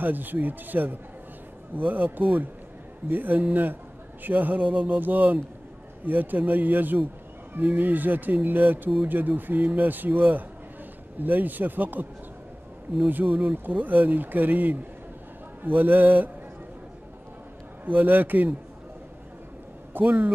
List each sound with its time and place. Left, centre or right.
0.0 s speech: right
13.1 s speech: right
17.8 s speech: right
19.9 s a man's voice: right